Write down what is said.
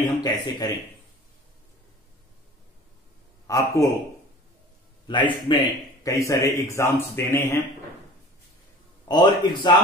हम कैसे करें। आपको लाइफ में कई सारे एग्जाम्स देने हैं और एग्जाम।